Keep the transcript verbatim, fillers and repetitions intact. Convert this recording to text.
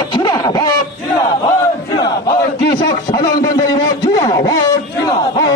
জিন্দাবাদ। কৃষক সাধারণতন্ত্র দিবস জিন্দাবাদ।